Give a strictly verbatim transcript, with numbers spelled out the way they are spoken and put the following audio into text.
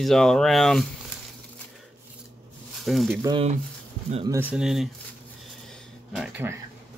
All around. Boom, be boom. Not missing any. All right, come here.